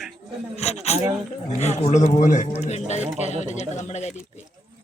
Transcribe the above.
നിങ്ങൾക്കുള്ളതുപോലെ. മിണ്ടാതിരിക്കാനാവില്ല ചേട്ടാ നമ്മുടെ കരിപ്പ്.